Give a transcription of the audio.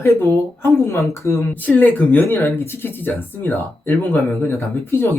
해도 한국만큼 실내 금연이라는 게 지켜지지 않습니다. 일본 가면 그냥 담배 피죠.